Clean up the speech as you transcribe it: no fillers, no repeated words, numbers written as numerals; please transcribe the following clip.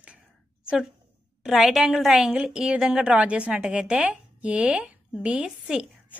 So right angle triangle ఈ విధంగా draw చేసినట్టుగైతే ABC.